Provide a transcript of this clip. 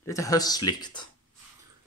Lite höstligt.